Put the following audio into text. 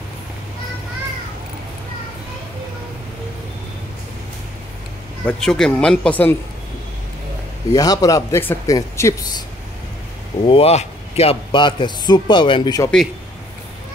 बच्चों के मनपसंद यहाँ पर आप देख सकते हैं चिप्स। वाह क्या बात है, super NB shoppe.